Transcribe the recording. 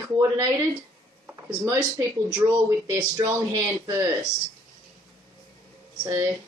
Coordinated, because most people draw with their strong hand first. So